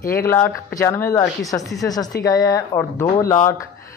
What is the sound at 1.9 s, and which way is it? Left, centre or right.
Speech, centre.